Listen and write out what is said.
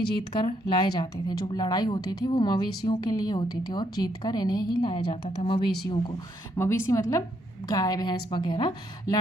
जीत कर लाए जाते थे। जो लड़ाई होती थी वो मवेशियों के लिए होती थी और जीत कर इन्हें ही लाया जाता था, मवेशियों को। मवेशी मतलब गाय भैंस वगैरह।